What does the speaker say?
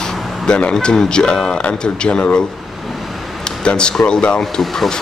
Then enter general, then scroll down to